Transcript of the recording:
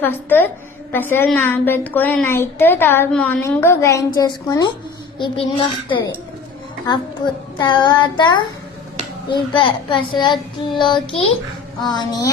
First పెసలు నానబెట్టుకొని night, తర్వాత మార్నింగ్ గ్రైండ్ చేసుకుని ఈ పిండి వస్తుంది. అప్పుడు తర్వాత ఈ పెసరట్లోకి ఆనియన్.